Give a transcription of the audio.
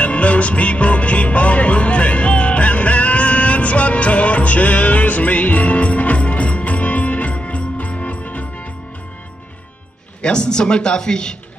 And those people keep on moving, and that's what tortures me. Erstens einmal darf ich